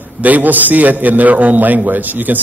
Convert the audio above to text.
They will see it in their own language. You can